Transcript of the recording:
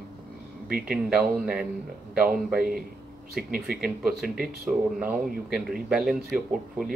beaten down and down by significant percentage. So now you can rebalance your portfolio.